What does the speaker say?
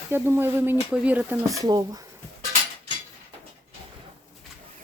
Я думаю, ви мені повірите на слово.